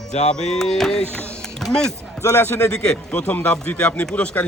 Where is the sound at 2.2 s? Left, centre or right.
Left.